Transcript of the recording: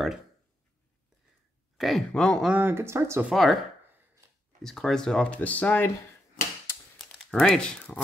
Okay, well, good start so far. These cards are off to the side. All right,